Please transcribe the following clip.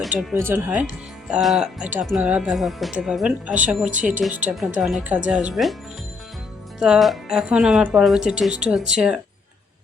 এটার প্রয়োজন হয়, তা এটা আপনারা ব্যবহার করতে পারবেন। আশা করছি এই টিপসটি আপনাদের অনেক কাজে আসবে। তো এখন আমার পরবর্তী টিপসটি হচ্ছে।